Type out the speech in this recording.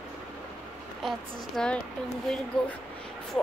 At this night, I'm going to go for.